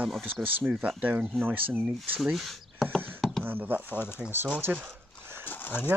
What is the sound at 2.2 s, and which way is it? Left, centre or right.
Speech, centre.